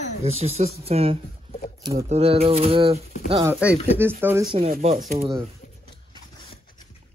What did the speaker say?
It's your sister's turn. You gonna throw that over there. Hey, pick this, throw this in that box over there.